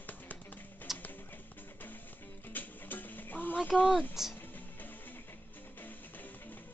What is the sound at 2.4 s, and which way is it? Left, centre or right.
Music, left.